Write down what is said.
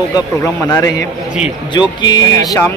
का प्रोग्राम मना रहे हैं जी, जो कि शाम।